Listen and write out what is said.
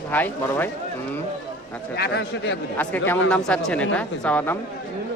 ভাই, বড় ভাই। আচ্ছা আচ্ছা। আজকে কেমন দাম চাচ্ছেন এটা চাওয়া দাম?